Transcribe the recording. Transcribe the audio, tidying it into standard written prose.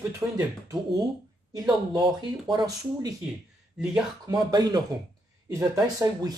Between them. Du'u ilallahi wa rasulihi liyahkuma baynahum. Is that they say we